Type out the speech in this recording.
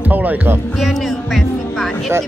เท่าไหร่ครับ เบียร์หนึ่ง 80 บาท